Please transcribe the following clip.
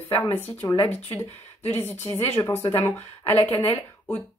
Pharmacie qui ont l'habitude de les utiliser. Je pense notamment à la cannelle, au